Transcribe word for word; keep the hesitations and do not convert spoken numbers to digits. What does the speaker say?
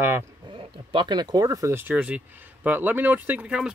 Uh, a buck and a quarter for this jersey. But let me know what you think in the comments.